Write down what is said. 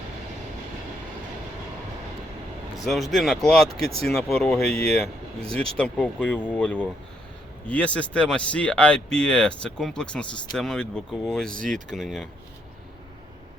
Завжди накладки ці на пороги є з відштамповкою Volvo. Є система CIPS, це комплексна система від бокового зіткнення.